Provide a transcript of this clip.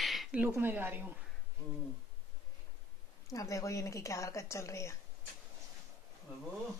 Look में जा रही हूँ। अब देखो ये इनकी क्या हरकत चल रही है।